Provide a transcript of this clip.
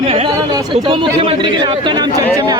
उप मुख्यमंत्री के लिए आपका नाम चर्चा में।